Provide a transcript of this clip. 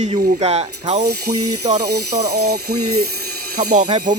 อยู่กับเขาคุยตอระองตอระอคุยเขาบอกให้ผม